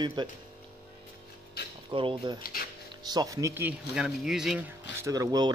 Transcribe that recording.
But I've got all the soft Nickey we're going to be using. I've still got to weld